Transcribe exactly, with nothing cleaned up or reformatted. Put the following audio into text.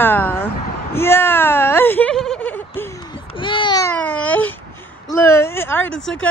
Yeah. Yeah. Look, I already took her.